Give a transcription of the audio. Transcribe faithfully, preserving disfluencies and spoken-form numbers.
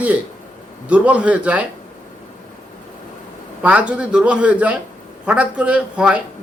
দিয়ে দুর্বল হয়ে যায়, পা যদি দুর্বল হয়ে যায়, হঠাৎ করে হয়।